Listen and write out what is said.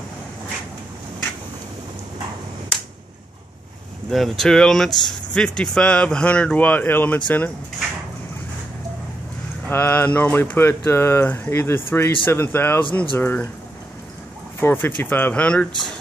Down to two elements, 5,500 watt elements in it. I normally put either 3 7000s or 4 5500s.